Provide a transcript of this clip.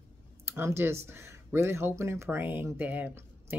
I'm just really hoping and praying that